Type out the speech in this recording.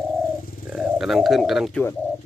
กำลังขึ้นกำลังจวด